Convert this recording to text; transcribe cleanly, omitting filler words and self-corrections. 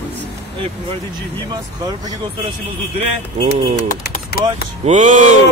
Aí, por ordem de rimas, barulho pra quem gostou das rimas do Dre, Scott.